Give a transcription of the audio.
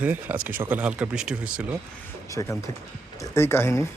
আজকে সকালে হালকা বৃষ্টি হয়েছিল, সেখান থেকে এই কাহিনী।